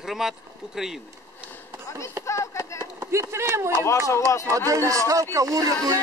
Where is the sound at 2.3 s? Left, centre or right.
Left.